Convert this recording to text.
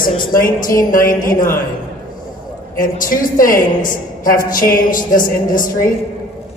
Since 1999. And two things have changed this industry.